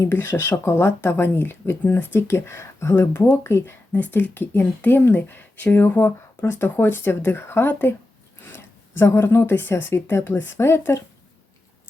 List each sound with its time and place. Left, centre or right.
0.0 s speech: left